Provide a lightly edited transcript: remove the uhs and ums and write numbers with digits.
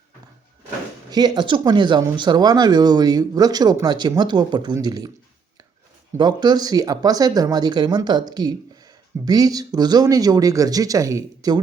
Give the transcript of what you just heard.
हे अचूकपणे जाणून सर्वांना वेळोवेळी वृक्षारोपणाचे महत्त्व पटवून दिले. डॉक्टर श्री आप्पासाहेब धर्माधिकारी म्हणतात की बीज रुजवणे जेवढे गरजेचे आहे तेवढे.